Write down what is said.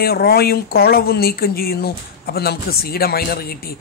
റോയും കോളവും നീക്കം ചെയ്യുന്നു. അപ്പം നമുക്ക് സിയുടെ മൈനർ കിട്ടി.